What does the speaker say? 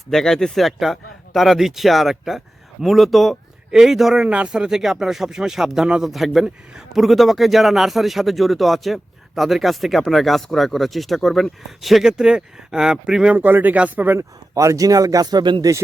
দেখাইতেছে একটা, তারা দিচ্ছে আর একটা। মূলত এই ধরনের নার্সারি থেকে আপনারা সবসময় সাবধানতা থাকবেন। প্রকৃতপক্ষে যারা নার্সারির সাথে জড়িত আছে তাদের কাছ থেকে আপনারা গাছ ক্রয় করার চেষ্টা করবেন। সেক্ষেত্রে প্রিমিয়াম কোয়ালিটি গাছ পাবেন, অরিজিনাল গাছ পাবেন, দেশি।